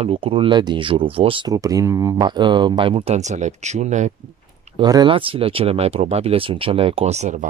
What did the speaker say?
Lucrurile din jurul vostru prin mai multă înțelepciune. Relațiile cele mai probabile sunt cele conservatoare.